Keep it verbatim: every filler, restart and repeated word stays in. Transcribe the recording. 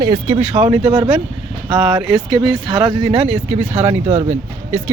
SKB সহ নিতে পারবেন, আর এসকেবি ছাড়া যদি নেন এসকেবি ছাড়া নিতে পারবেন। এসকে।